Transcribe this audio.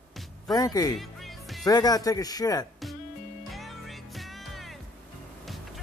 Frankie, say I gotta take a shit.